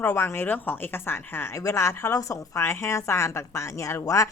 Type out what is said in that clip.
ระวังในเรื่องของเอกสารหาย เวลาถ้าเราส่งไฟล์ให้อาจารย์ต่างๆเนี่ยหรือว่า